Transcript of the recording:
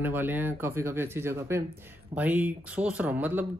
वाले हैं काफ़ी काफ़ी अच्छी जगह पे। भाई सोच रहा हूँ मतलब।